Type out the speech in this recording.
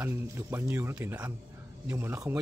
Ăn được bao nhiêu nó thì nó ăn, nhưng mà nó không có.